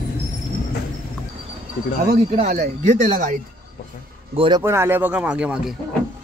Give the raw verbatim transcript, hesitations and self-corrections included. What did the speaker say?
हा बघ, इकडे आलाय, घे त्याला गाडीत. गोऱ्या पण आलाय बघा मागे मागे.